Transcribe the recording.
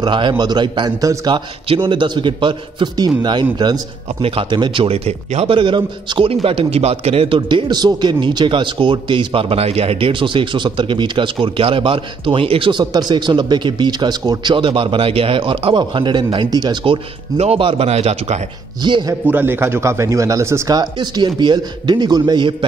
रहा है मदुराई पैंथर्स का, जिन्होंने 10 विकेट पर 59 रन्स अपने खाते में जोड़े थे। यहां पर अगर हम स्कोरिंग पैटर्न की बात करें तो 150 के नीचे का स्कोर 23 बार बनाया गया है, 150 से 170 के बीच का स्कोर 11 बार, तो वहीं 170 से 190 के बीच का स्कोर 14 बार बनाया गया है और अब 190 का स्कोर 9 बार बनाया जा चुका है। यह है पूरा लेखा जोखा वेन्यू एनालिसिस का। इस TNPL Dindigul में यह